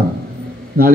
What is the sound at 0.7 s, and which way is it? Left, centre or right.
Speech, right.